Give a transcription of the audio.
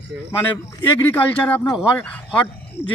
মানে এগ্রিকালচার আপনার হট।